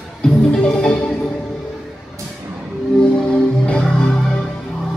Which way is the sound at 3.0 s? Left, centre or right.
Centre.